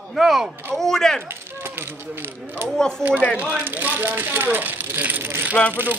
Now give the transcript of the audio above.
No. Who then? Who a fool then? Plan for do.